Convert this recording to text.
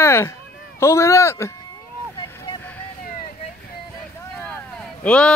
Hold it up. Whoa.